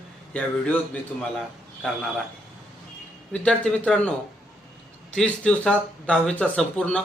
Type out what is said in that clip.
या व्हिडिओत मी तुम्हाला करणार आहे. विद्यार्थी मित्रांनो, 30 दिवसात दहावीचा संपूर्ण.